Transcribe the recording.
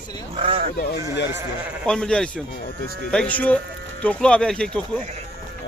O da 10 milyar istiyor. 10 milyar istiyorsun. 30 kilo. Peki şu toklu abi, erkek toklu?